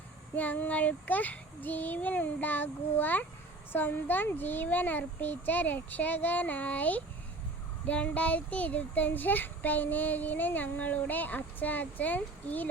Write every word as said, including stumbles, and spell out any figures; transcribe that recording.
ഞങ്ങൾക്ക് ജീവനുണ്ടാകുവാൻ സ്വന്തം ജീവനർപ്പിച്ച രക്ഷകനായി രണ്ടായിരത്തി ഇരുപത്തഞ്ച് പതിനേഴിന് ഞങ്ങളുടെ അച്ചാച്ചൻ ഈ.